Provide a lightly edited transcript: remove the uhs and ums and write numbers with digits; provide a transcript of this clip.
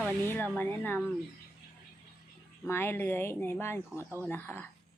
วันนี้เรามาแนะนำ ไม้เลื้อยในบ้านของเรานะคะ